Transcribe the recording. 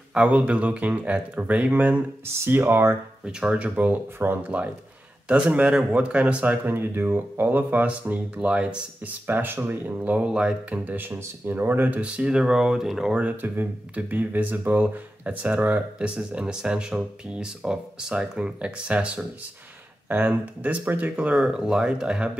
I will be looking at Ravemen CR rechargeable front light. Doesn't matter what kind of cycling you do, all of us need lights, especially in low light conditions, in order to see the road, in order to be visible, etc. This is an essential piece of cycling accessories. And this particular light I have